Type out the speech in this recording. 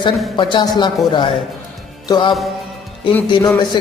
50 लाख हो रहा है। तो आप इन तीनों में से।